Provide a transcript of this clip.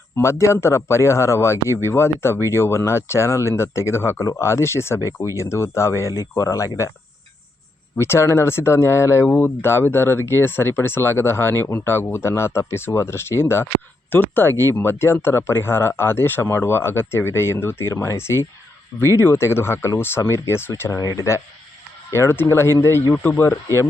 ಮಧ್ಯಂತರ ಪರಿಹಾರವಾಗಿ ವಿವಾದಿತ ವಿಡಿಯೋವನ್ನು ಚಾನೆಲ್ನಿಂದ ತೆಗೆದುಹಾಕಲು ಆದೇಶಿಸಬೇಕು ಎಂದು ದಾವೆಯಲ್ಲಿ ಕೋರಲಾಗಿದೆ. ವಿಚಾರಣೆ ನಡೆಸಿದ ನ್ಯಾಯಾಲಯವು ದಾವೆದಾರರಿಗೆ ಸರಿಪಡಿಸಲಾಗದ ಹಾನಿ ಉಂಟಾಗುವುದನ್ನು ತಪ್ಪಿಸುವ ದೃಷ್ಟಿಯಿಂದ ತುರ್ತಾಗಿ ಮಧ್ಯಂತರ ಪರಿಹಾರ ಆದೇಶ ಮಾಡುವ ಅಗತ್ಯವಿದೆ ಎಂದು ತೀರ್ಮಾನಿಸಿ ವಿಡಿಯೋ ತೆಗೆದುಹಾಕಲು ಸಮೀರ್ಗೆ ಸೂಚನೆ ನೀಡಿದೆ. 2 ತಿಂಗಳ ಹಿಂದೆ ಯೂಟ್ಯೂಬರ್ ಎಂ.